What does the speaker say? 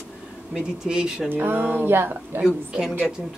meditation, you know. Yeah, you can get into